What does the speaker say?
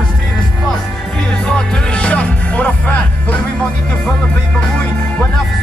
Streven pas, hier is wat een chas. Maar enfin, dat er iemand niet te vullen bij bemoeien. Want even.